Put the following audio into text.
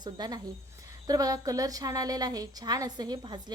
सुद्धा नाही. तर बघा, कलर छान आलेला आहे, छान असं हे भाजले.